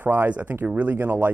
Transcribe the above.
Prize. I think you're really going to like